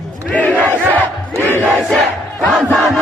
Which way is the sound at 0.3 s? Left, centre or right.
Left.